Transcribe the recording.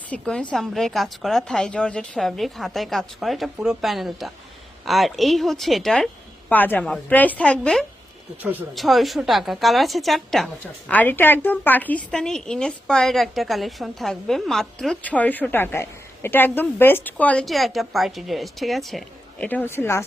Sequence আমব্রায় কাজ করা, থাই georgette fabric, হাতায় কাজ করা, এটা পুরো প্যানেলটা। আর এই হচ্ছে এটার পাজামা। প্রাইস থাকবে 600 টাকা। 600 টাকা। কালার আছে চারটা। আর এটা একদম পাকিস্তানি ইনস্পায়ার্ড একটা কালেকশন থাকবে মাত্র 600 টাকায়। এটা একদম বেস্ট কোয়ালিটির একটা পার্টি ড্রেস, ঠিক আছে? এটা হচ্ছে লাস্ট।